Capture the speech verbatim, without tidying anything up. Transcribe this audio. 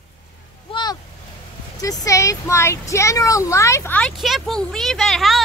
Well, to save my general life, I can't believe it. How